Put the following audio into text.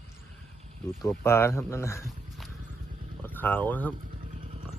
ดูตัวปลานะครับนั่นนะ ปลาขาวนะครับ